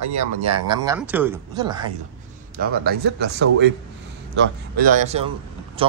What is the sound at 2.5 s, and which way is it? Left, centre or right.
A man's voice, right.